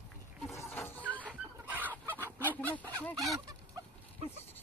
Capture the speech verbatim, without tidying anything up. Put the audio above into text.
Come here, come here, come here, come here.